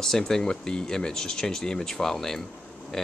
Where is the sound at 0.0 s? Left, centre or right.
Centre.